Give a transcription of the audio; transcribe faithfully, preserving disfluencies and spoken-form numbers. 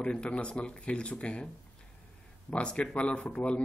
International खेल चुके हैं। बास्केटबॉल और फुटबॉल।